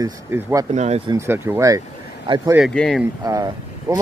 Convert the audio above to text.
Is weaponized in such a way. I play a game, well,